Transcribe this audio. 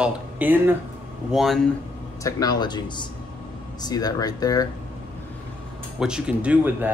Called N1 Technologies. See that right there? What you can do with that.